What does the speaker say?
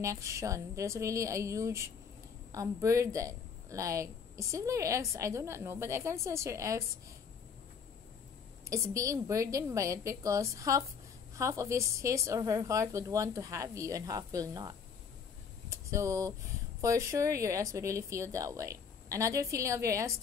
Connection. There's really a huge burden. Like, it seems like your ex, I do not know, but I can sense your ex is being burdened by it because half of his or her heart would want to have you and half will not. So for sure your ex would really feel that way. Another feeling of your ex.